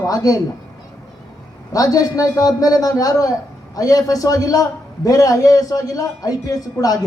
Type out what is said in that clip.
ಆಗೇ ಇಲ್ಲ. ರಾಜೇಶ್ ನಾಯ್ಕ ಆದಮೇಲೆ ನಾವು ಯಾರು IFS ಆಗಿಲ್ಲ, ಬೇರೆ IAS ಆಗಿಲ್ಲ, IPS ಕೂಡ ಆಗಿಲ್ಲ.